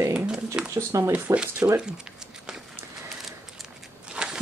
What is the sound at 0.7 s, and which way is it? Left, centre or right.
Speech, right.